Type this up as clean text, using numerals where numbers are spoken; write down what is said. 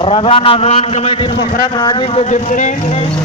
रजा नौजवान कमेटी पोखरा काजी के जितने।